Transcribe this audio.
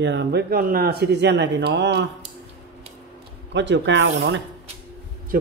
Với con Citizen này thì nó có chiều cao của nó này. Chiều